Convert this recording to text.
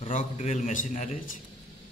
Rock drill machineries.